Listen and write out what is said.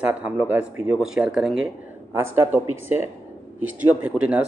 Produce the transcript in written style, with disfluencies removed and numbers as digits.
साथ हम लोग आज वीडियो को शेयर करेंगे। आज का टॉपिक है हिस्ट्री ऑफ वैक्यूटेनर्स।